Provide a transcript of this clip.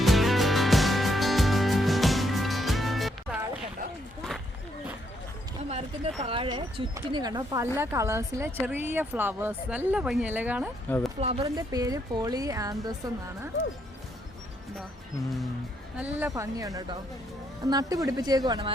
താഴെ കണ്ടോ, ആ മരത്തിന്റെ താഴെ ചുറ്റിന് കണ്ടോ പല കളേഴ്സിലെ ചെറിയ ഫ്ലവേഴ്സ്, നല്ല ഭംഗിയല്ലേ കാണാൻ? ഫ്ലവറിന്റെ പേര് പോളി ആന്തസ് എന്നാണ്. കണ്ടോ? നല്ല ഭംഗിയുണ്ട് കേട്ടോ. നട്ടുപിടിപ്പിച്ചേക്കുവാണ്.